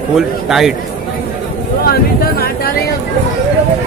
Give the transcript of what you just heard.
Full tight.